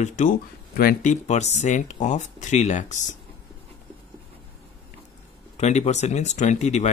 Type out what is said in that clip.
To 20% of 3 lakhs. 20% means 20 divided